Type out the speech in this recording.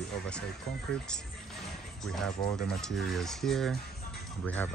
Oversite Concrete. We have all the materials here. We have